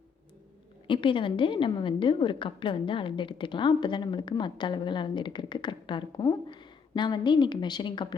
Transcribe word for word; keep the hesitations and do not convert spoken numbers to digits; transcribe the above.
இப்போ இதை வந்து நம்ம வந்து ஒரு கப்பில் வந்து அளந்து எடுத்துக்கலாம். அப்போ தான் நம்மளுக்கு மற்ற அளவுகள் அளந்து எடுக்கிறதுக்கு கரெக்டாக இருக்கும். நான் வந்து இன்றைக்கி மெஷரிங் கப்பில்.